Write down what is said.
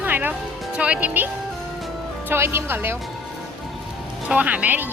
หน่อยแล้วโชว์ไอติมดิ โชว์ไอติมก่อนเร็ว โชว์หาแม่ดิ